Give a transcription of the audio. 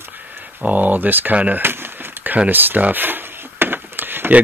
All this kind of stuff. Yeah,